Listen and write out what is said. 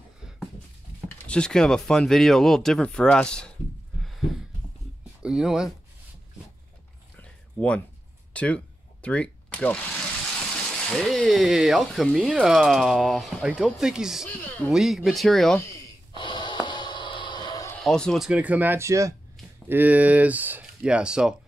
It's just kind of a fun video, a little different for us. You know what? 1, 2, 3, go. Hey, El Camino. I don't think he's league material. Also, what's going to come at you is, yeah, so.